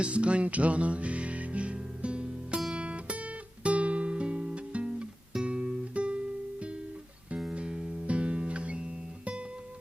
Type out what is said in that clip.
Nieskończoność.